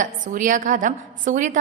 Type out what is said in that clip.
സൂര്യാഘാതം, സൂര്യതാ.